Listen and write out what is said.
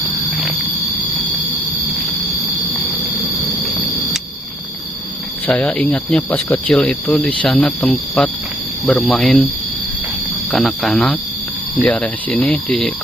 Saya ingatnya pas kecil itu di sana tempat bermain kanak-kanak di area sini, di.